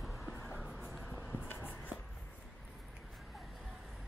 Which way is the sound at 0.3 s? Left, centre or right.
Left.